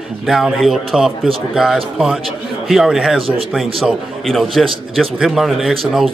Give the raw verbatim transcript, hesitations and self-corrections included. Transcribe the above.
Downhill, tough, physical guys, punch. He already has those things. So, you know, just, just with him learning the X and O's.